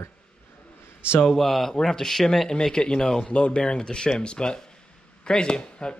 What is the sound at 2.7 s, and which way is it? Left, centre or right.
Speech, left.